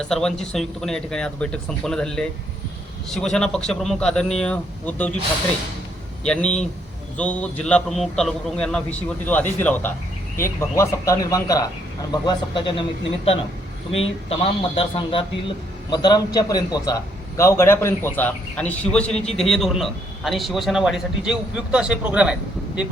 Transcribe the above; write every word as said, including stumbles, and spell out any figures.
या सर्वांची संयुक्तपणे या ठिकाणी आज बैठक संपन्न झालेली आहे. शिवसेना पक्षप्रमुख आदरणीय उद्धवजी ठाकरे यांनी जो जिल्हा प्रमुख, तालुका प्रमुख यांना व्ही सीवरती जो आदेश दिला होता की एक भगवा सप्ताह निर्माण करा आणि भगवा सप्ताहाच्या निमित्त निमित्तानं तुम्ही तमाम मतदारसंघातील मतदारांच्यापर्यंत पोचा, गावगाड्यापर्यंत पोचा आणि शिवसेनेची ध्येय धोरणं आणि शिवसेना वाढीसाठी जे उपयुक्त असे प्रोग्राम आहेत ते.